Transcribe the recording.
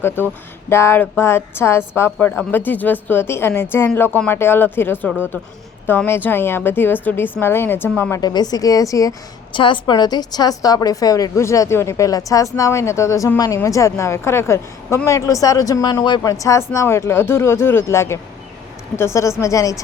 હતું, દાળ, ભાત, છાશ, પાપડ, આમ બધી જ વસ્તુ હતી અને જૈન લોકો માટે અલગથી રસોડું હતું. તો અમે જો અહીંયા બધી વસ્તુ ડીશમાં લઈને જમવા માટે બેસી ગયા છીએ. છાશ પણ હતી. છાશ તો આપણી ફેવરેટ ગુજરાતીઓની. પહેલાં છાશ ના હોય ને તો તો જમવાની મજા જ ના આવે. ખરેખર ગમે એટલું સારું જમવાનું હોય પણ છાશ ના હોય એટલે અધૂરું અધૂરું જ લાગે. તો સરસ મજાની.